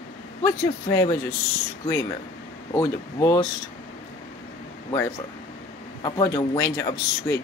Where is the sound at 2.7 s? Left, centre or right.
Centre.